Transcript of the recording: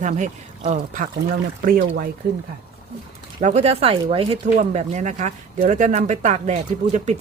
ทำให้ ผักของเราเนี่ยเปรี้ยวไวขึ้นค่ะ เราก็จะใส่ไว้ให้ท่วมแบบนี้นะคะ เดี๋ยวเราจะนำไปตากแดดพี่ปูจะปิด